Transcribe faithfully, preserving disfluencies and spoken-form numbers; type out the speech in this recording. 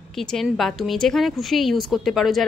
Kitchen বা তুমি যেখানে খুশি ইউজ করতে পারো। যারা।